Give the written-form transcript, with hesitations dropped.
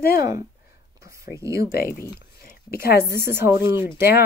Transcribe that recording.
them, but for you, baby, because this is holding you down.